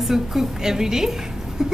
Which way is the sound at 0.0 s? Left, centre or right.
Centre.